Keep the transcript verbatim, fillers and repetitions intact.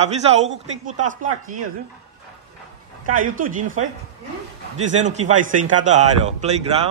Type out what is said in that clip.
Avisa Hugo que tem que botar as plaquinhas, viu? Caiu tudinho, não foi? Dizendo o que vai ser em cada área, ó. Playground.